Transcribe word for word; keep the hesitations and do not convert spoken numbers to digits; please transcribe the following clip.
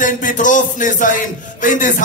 Betroffene sein, wenn das